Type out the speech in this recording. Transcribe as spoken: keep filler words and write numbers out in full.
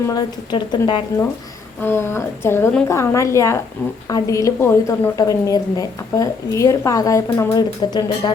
നമ്മൾ ചുട്ടെടുത്തിട്ടുണ്ടായിരുന്നു. ചിലതൊന്നും കാണാനില്ല, അടിയിൽ പോയി തൊണ്ണൂട്ടോ വെണ്ണീറിന്റെ. അപ്പോൾ ഈ ഒരു പാകമായപ്പോൾ നമ്മൾ എടുത്തിട്ടുണ്ട്.